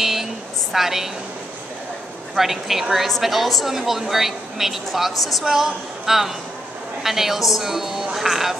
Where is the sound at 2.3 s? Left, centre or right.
Centre.